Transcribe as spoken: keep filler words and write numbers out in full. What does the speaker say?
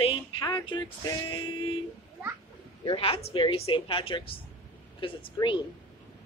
Saint Patrick's Day. Your hat's very Saint Patrick's because it's green.